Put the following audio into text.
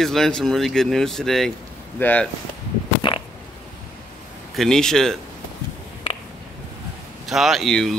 Just learned some really good news today that Kennisha taught you.